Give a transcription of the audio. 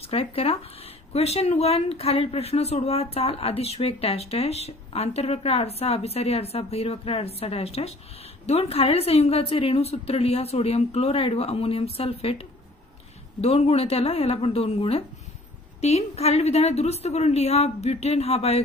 Subscribe करा. Question 1, खालील प्रश्न सोडवा. चाल अदिश वेग डॅश डॅश, आंतरवक्र आरसा, अभिसारी आरसा, बहिर्वक्र आरसा डॅश डॅश. 2, खालील संयुगाचे रेणुसूत्र लिहा. सोडियम क्लोराईड व अमोनियम सल्फेट. 2 गुण त्याला, याला पण 2 गुण आहेत. 3, खालील विधाने दुरुस्त करून लिहा. ब्युटेन हा बायो.